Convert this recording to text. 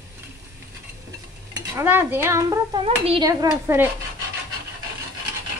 அதாவது அம்ருதா தான் வீடியோகிராஃபரு.